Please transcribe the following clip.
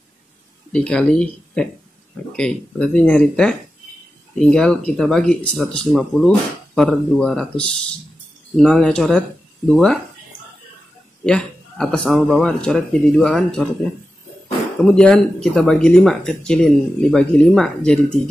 dikali T. Oke, berarti nyari T tinggal kita bagi 150 per 200. Nolnya coret 2 ya, atas sama bawah dicoret jadi 2 kan coretnya. Kemudian kita bagi 5, kecilin, dibagi 5 jadi 3.